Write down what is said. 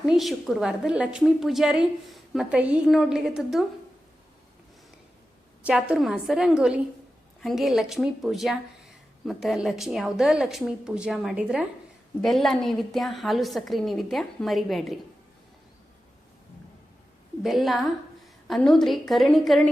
ಶುಕ್ರವಾರದ ಲಕ್ಷ್ಮೀ ಪೂಜಾ ರೀ. ಮತ್ತು ಈಗ ನೋಡ್ಲಿಕತ್ತದ್ದು ಚಾತುರ್ಮಾಸ ರಂಗೋಲಿ. ಹಾಗೆ ಲಕ್ಷ್ಮೀ ಪೂಜಾ ಮತ್ತು ಯಾವುದೇ ಲಕ್ಷ್ಮೀ ಪೂಜಾ ಮಾಡಿದ್ರೆ ಬೆಲ್ಲ ನೈವೇದ್ಯ, ಹಾಲು ಸಕ್ಕರೆ ನೈವೇದ್ಯ ಮರಿಬೇಡ್ರಿ. ಬೆಲ್ಲ ಅನ್ನೋದ್ರಿ ಕರಣಿ ಕರಣಿ.